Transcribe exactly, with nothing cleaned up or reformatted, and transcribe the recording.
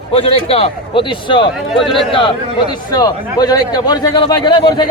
পঁচিশ একা পঁচিশশো পঁচিশ একা পঁচিশশো পঁচিশ একা বড় গেল বাইক বড়।